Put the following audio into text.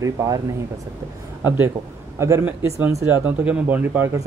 पार नहीं कर सकते। अब देखो अगर मैं इस 1 से जाता हूँ तो क्या मैं बाउंड्री पार कर